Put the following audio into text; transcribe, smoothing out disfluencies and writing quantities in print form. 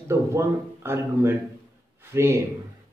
The one argument frame.